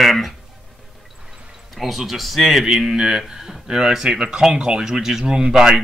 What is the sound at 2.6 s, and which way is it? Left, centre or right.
Speech, centre.